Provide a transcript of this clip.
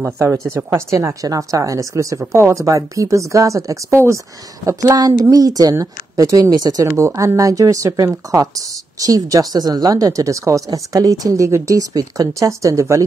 Authorities requesting action after an exclusive report by People's Gazette exposed a planned meeting between Mr. Tinubu and Nigeria's Supreme Court Chief Justice in London to discuss escalating legal dispute contesting the validity.